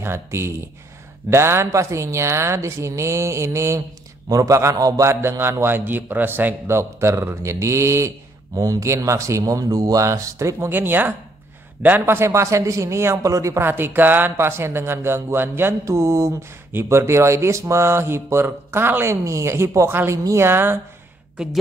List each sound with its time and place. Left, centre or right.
0.0 s a woman's voice: right
4.3 s a man's voice: right
6.8 s a woman's voice: right
10.7 s speech: right
12.3 s a woman's voice: right
13.6 s speech: right
19.2 s a woman's voice: right